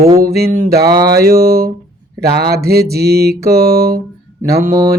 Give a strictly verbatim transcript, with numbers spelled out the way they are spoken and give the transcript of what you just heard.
গোবিন্দায় Radhe জি কো নমো।